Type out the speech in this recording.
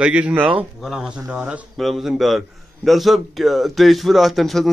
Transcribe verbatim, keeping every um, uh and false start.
تۄہہِ کیٛاہ چھُو ناو؟ غلام حسن ڈار حظ۔ غلام حسن ڈار۔ ڈار صٲب، تُہۍ ٲسوٕ راتھ تَمہِ ساتہٕ۔